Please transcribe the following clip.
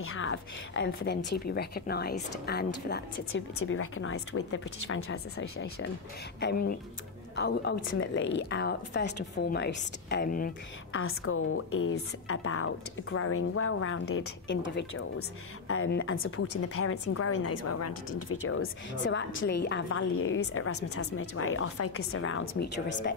Have for them to be recognised and for that to be recognised with the British Franchise Association. Ultimately, first and foremost, our school is about growing well-rounded individuals and supporting the parents in growing those well-rounded individuals. So actually, our values at Razzmatazz Medway are focused around mutual respect.